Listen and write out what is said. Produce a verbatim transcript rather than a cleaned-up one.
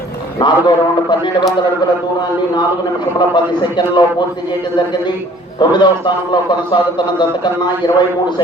నాలుగో రౌండ్ పన్నెండు వందల అడుగుల దూరాన్ని నాలుగు నిమిషముల పది సెకండ్లో పూర్తి చేయడం జరిగింది. తొమ్మిదవ స్థానంలో కొనసాగుతున్న జత కన్నా ఇరవై మూడు.